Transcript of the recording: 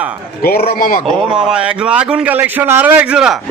গররা মামা। ও মামা, একদম আগুন কালেকশন, আরো এক জোড়া।